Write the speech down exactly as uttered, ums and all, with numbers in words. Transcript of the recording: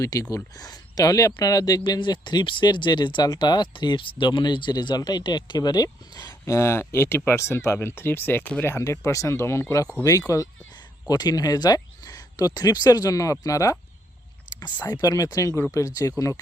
দুইটি গুল। তাহলে আপনারা দেখবেন যে থ্রিপসের যে রেজাল্টটা, থ্রিপস দমনের যে রেজাল্টটা, এটা একেবারে এইটি পার্সেন্ট পাবেন। থ্রিপস একেবারে হান্ড্রেড পার্সেন্ট দমন করা খুবই কঠিন হয়ে যায়। তো থ্রিপসের জন্য আপনারা সাইপারমেথ্রিন গ্রুপের যে কোনো।